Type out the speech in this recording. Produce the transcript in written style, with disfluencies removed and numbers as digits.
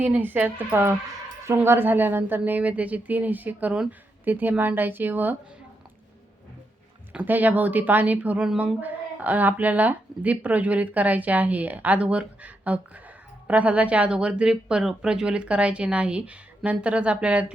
तीन हिस्स्यात शृंगार झाल्यानंतर नैवेद्याचे तीन हिस्से करून तिथे मांडायचे व त्याच्याभोवती पाणी फिरून मग आपल्याला दीप प्रज्वलित करायचे आहे. अगोदर प्रसादाच्या अगोदर दीप प्रज्वलित करायचे नाही, नंतरच आपल्याला.